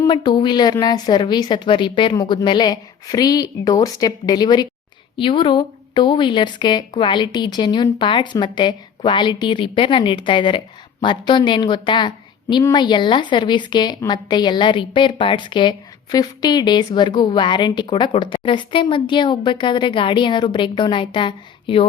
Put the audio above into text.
ನಿಮ್ಮ two ವೀಲರ್ನ service ಅಥವಾ repair ಮುಗಿದ್ಮೇಲೆ free door step delivery. ಇವರು ಟೂ ವೀಲರ್ಸ್ಗೆ quality genuine parts ಮತ್ತು ಕ್ವಾಲಿಟಿ ರಿಪೇರ್ನ ನೀಡ್ತಾ ಇದ್ದಾರೆ. ಮತ್ತೊಂದೇನು ಗೊತ್ತಾ? ನಿಮ್ಮ ಎಲ್ಲ ಸರ್ವಿಸ್ಗೆ ಮತ್ತು ಎಲ್ಲ ರಿಪೇರ್ ಪಾರ್ಟ್ಸ್ಗೆ 50 ಡೇಸ್ವರೆಗೂ ವ್ಯಾರಂಟಿ ಕೂಡ ಕೊಡ್ತಾರೆ. ರಸ್ತೆ ಮಧ್ಯೆ ಹೋಗ್ಬೇಕಾದ್ರೆ ಗಾಡಿ ಏನಾದ್ರು ಬ್ರೇಕ್ ಡೌನ್ ಆಯ್ತಾ?